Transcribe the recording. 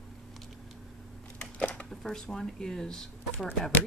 The first one is Forever.